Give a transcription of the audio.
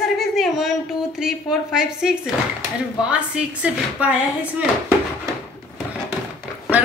भेज दिए। 1 2 3 4 5 6। अरे वाह, 6 डिब्बा आया है इसमें। और